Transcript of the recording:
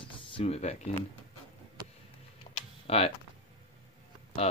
Zoom it back in. Alright.